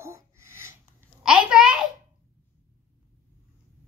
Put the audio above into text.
Avery?